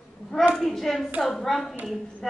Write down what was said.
Grumpy Jim so grumpy.